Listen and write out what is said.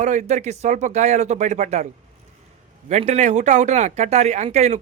మరో ఇద్దరికి స్వల్ప గాయాలతో బయటపడ్డారు. వెంటనే హుటాహుటిన కటారి అంకయ్యను